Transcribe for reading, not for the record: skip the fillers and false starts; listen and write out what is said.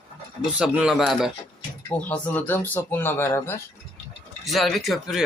Bu sabunla beraber, bu hazırladığım sabunla beraber güzel bir köpürüyor.